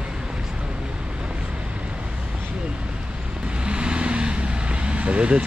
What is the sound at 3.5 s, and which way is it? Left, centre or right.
Vehicle, right.